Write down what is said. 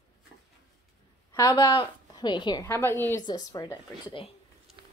How about, wait here, how about you use this for a diaper today?